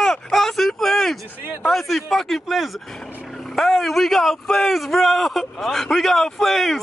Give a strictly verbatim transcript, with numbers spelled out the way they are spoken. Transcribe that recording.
I see flames! You see it? I see fucking flames! Hey, we got flames, bro! Huh? We got flames!